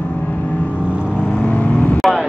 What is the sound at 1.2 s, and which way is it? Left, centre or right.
Vehicle, left.